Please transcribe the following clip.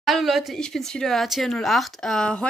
Hallo Leute, ich bin's wieder, euer T08.